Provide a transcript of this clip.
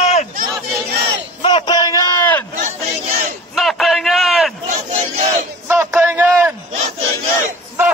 In! Nothing in! Nothing in! Nothing in! Nothing in!